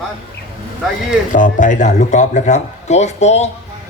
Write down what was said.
ต่อไปด่านลูกกอล์ฟนะครับ Golf ball.